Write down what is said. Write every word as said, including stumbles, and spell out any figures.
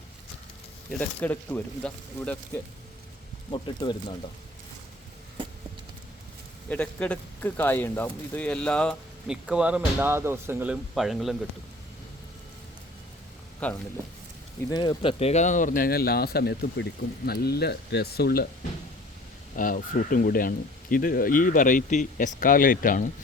ഇടയ്ക്കിടയ്ക്ക് വരും. ഇതാ ഇവിടെയൊക്കെ മുട്ടിട്ട് വരുന്നുണ്ടോ? ഇടയ്ക്കിടയ്ക്ക് കായ ഉണ്ടാവും. ഇത് എല്ലാ മിക്കവാറും എല്ലാ ദിവസങ്ങളും പഴങ്ങളും കിട്ടും. കാണുന്നില്ലേ? ഇത് പ്രത്യേകത എന്ന് പറഞ്ഞു കഴിഞ്ഞാൽ എല്ലാ സമയത്തും പിടിക്കും. നല്ല രസമുള്ള ഫ്രൂട്ടും കൂടിയാണ് ഇത്. ഈ വെറൈറ്റി എസ്കാർലേറ്റ് ആണ്.